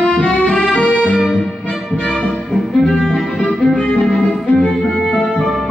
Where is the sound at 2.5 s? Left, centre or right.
Centre.